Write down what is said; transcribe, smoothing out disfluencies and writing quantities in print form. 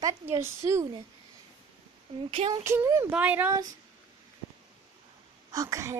Bet you soon. Can you invite us? Okay.